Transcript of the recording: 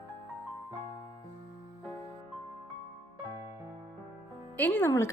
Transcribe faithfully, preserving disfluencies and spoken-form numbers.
ഇനി നമ്മൾ.